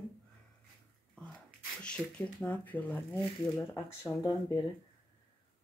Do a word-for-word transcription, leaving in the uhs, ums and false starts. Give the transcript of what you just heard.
Bu şekil ne yapıyorlar, ne ediyorlar akşamdan beri.